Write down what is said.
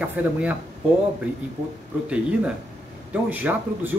Café da manhã pobre em proteína, então já produziu.